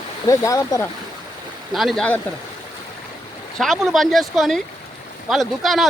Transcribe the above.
రే జాగ్రత్తరా నాని, జాగ్రత్తరా. షాపులు బంద్ చేసుకొని వాళ్ళ దుకాణాలు.